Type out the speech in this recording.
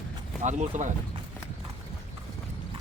आज मुहूर्त बघा.